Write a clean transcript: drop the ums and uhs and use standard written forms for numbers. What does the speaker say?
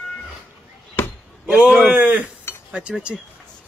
ওই। পাচ্ছি পাচ্ছি।